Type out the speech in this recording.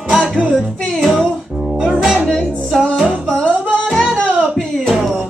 I could feel the remnants of a banana peel.